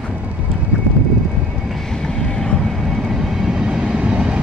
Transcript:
(no speech)